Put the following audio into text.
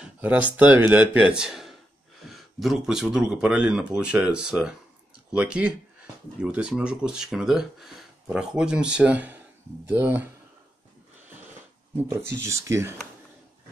Расставили опять друг против друга, параллельно получаются кулаки. И вот этими уже косточками, да, проходимся до, ну, практически.